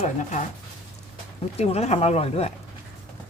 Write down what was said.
ร่อยนะคะ น้ำจิ้มเขาทำอร่อยด้วย